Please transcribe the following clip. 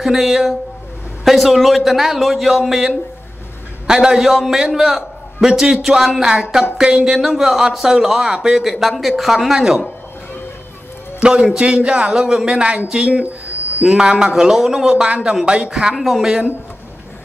គ្នាហើយសួរលួចទៅណាលួចយកមានហើយដល់យកមានវាជីជន់អាកឹបកេងគេហ្នឹងវាអត់សូវល្អអាពេលគេដឹងគេខឹងណាញោមដូចអញ្ជីងចឹងឥឡូវវាមានអាអញ្ជីង1គីឡូហ្នឹងវាបានតែ8ខាំក៏មាន។